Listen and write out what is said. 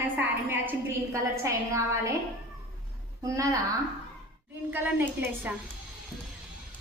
Sari matching green colour chain కావాలి, ఉన్నదా? Green colour నెక్లెసా?